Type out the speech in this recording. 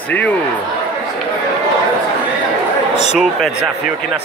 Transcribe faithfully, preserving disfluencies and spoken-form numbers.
Brasil. Super desafio aqui na